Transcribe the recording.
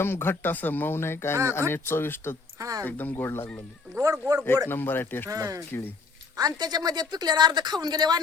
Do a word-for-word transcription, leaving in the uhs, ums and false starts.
एकदम घट्ट असं मऊ नाही काय नाही आणि चविष्ट, एकदम गोड लागलेली. गोड गोड गोड. एक नंबर आहे टेस्टला केळी. आणि त्याच्यामध्ये पिकलेलं अर्ध खाऊन गेले.